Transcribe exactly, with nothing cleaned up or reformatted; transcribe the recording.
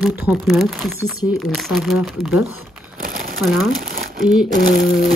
trente-neuf. Ici, c'est euh, saveur bœuf. Voilà. Et euh,